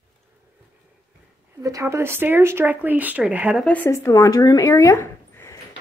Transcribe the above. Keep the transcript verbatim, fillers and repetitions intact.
At the top of the stairs, directly straight ahead of us, is the laundry room area.